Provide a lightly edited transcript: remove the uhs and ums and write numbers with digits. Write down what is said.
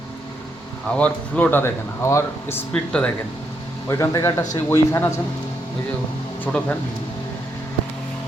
হাওয়ার ফ্লোটা দেখেন, হাওয়ার স্পিডটা দেখেন। ওইখান থেকে একটা সেই ওই ফ্যান আছে না, ওই যে ছোটো ফ্যান।